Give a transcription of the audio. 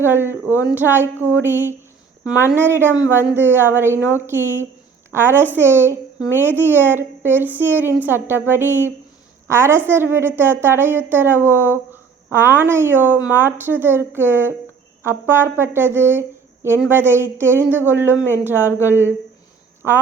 ஒன்றாய்க்கூடி மன்னரிடம் வந்து அவரை நோக்கி, அரசே, மேதியர் பெர்சியரின் சட்டப்படி அரசர் விடுத்த தடையுத்தரவோ ஆணையோ மாற்றுதற்கு அப்பாற்பட்டது என்பதைத் தெரிந்து கொள்ளும் என்றார்கள்.